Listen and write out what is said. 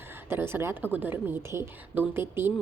तर सगळ्यात अगोदर मी इथे 2 ते 3.